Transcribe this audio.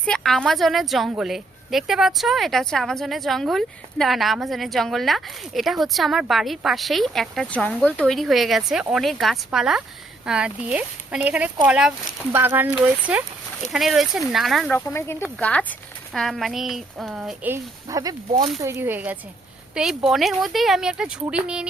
সে আমাজনের জঙ্গলে দেখতে পাচ্ছ, এটা হচ্ছে আমাজনের জঙ্গল। না না, আমাজনের জঙ্গল না, এটা হচ্ছে আমার বাড়ির পাশেই একটা জঙ্গল তৈরি হয়ে গেছে অনেক গাছপালা দিয়ে। মানে এখানে কলা বাগান রয়েছে, এখানে রয়েছে নানান রকমের কিন্তু গাছ, মানে এইভাবে বন তৈরি হয়ে গেছে। তো এই বনের মধ্যেই আমি একটা ঝুড়ি নিয়ে।